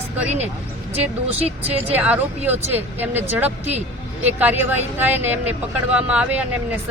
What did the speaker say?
કરીને જે દોષિત છે, જે આરોપીઓ છે, એમને ઝડપથી એ કાર્યવાહી થાય અને એમને પકડવામાં આવે અને એમને.